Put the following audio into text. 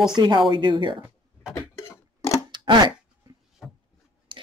We'll see how we do here. All right.